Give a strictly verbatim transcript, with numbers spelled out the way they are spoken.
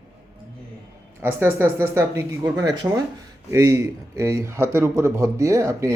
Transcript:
আস্তে আস্তে আস্তে আস্তে আপনি কি করবেন, এক সময় এই এই হাতের উপরে ভর দিয়ে আপনি।